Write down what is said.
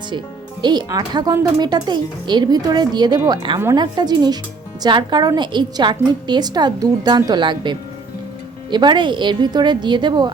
এই আঠা গন্ধ মেটাতেই এর ভিতরে দিয়ে দেব এমন একটা জিনিস যার কারণে এই চাটনির টেস্টটা দুর্দান্ত লাগবে। এবারে এর ভিতরে দিয়ে দেব।